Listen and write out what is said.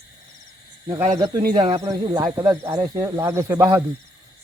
ને કાલે ગતું નહીં જાણે આપણે શું કદાચ આરે છે લાગે છે બહાદુર.